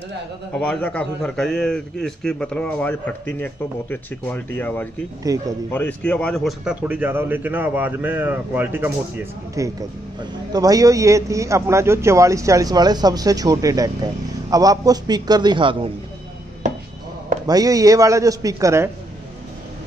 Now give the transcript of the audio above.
आवाज़ का काफ़ी फर्क है ये, इसकी मतलब आवाज़ फटती नहीं, एक तो बहुत ही अच्छी क्वालिटी है आवाज़ की। ठीक है जी। और इसकी आवाज़ हो सकता है थोड़ी ज़्यादा हो, लेकिन आवाज़ में क्वालिटी कम होती है इसकी। ठीक है जी। तो भाइयों ये थी अपना जो 44-40 वाले सबसे छोटे डेक है। अब आपको स्पीकर दिखा दूंगी भाइयों, ये वाला जो स्पीकर है।